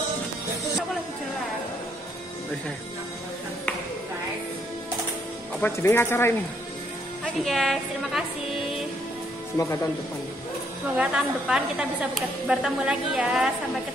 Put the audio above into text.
Aku lagi jalan. Apa jenenge acara ini? Oke guys, terima kasih. Semoga tahun depan. Semoga tahun depan kita bisa bertemu lagi ya. Sampai ketemu.